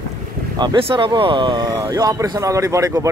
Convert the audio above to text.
Base sir, अब यो operation अगाडि बढेको।